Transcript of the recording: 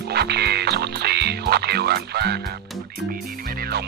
OK 04 Hotel Alpha ครับพอดีปีนี้ไม่ได้ลง